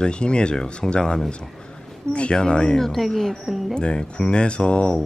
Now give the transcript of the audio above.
희미해져요. 성장하면서. 귀한 아이예요. 되게 예쁜데? 네, 국내에서.